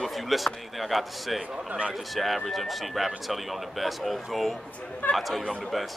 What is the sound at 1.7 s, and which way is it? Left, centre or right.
Speech, right.